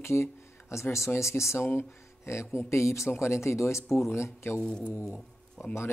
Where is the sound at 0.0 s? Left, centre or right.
Left.